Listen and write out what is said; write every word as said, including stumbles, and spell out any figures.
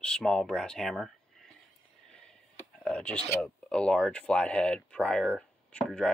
Small brass hammer, uh, just a, a large flathead Prior screwdriver.